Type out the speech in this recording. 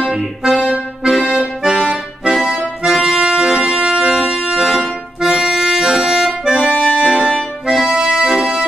И.